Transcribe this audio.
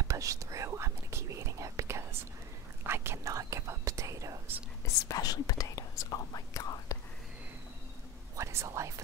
Push through. I'm gonna keep eating it because I cannot give up potatoes, especially potatoes. Oh my god. What is a life?